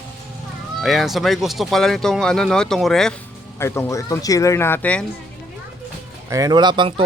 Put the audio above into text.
Ayan, so may gusto pala nitong ano no, itong ref. Ay, itong chiller natin. Ayan, wala pang